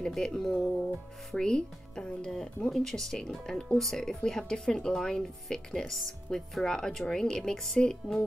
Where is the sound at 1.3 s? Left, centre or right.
Centre.